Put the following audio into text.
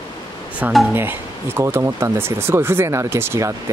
さんにね行こうと思ったんですけど、すごい風情のある景色があって。